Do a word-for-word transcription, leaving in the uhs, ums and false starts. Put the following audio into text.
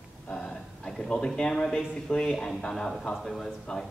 Uh, I could hold a camera basically and found out what cosplay was probably.